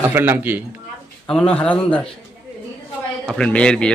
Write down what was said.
আপনার নাম কি? আমার নাম হারাধন দাস। আপনার মেয়ের বিয়ে।